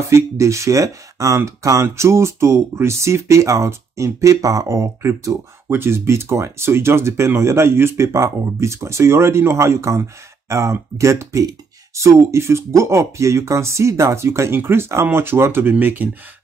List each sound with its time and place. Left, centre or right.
0.1 s speech: right
5.7 s speech: right